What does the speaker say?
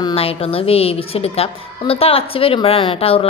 നന്നായിട്ടൊന്ന് വേവിച്ചെടുക്കാം. ഒന്ന് തിളച്ച് വരുമ്പോഴാണ് കേട്ടോ.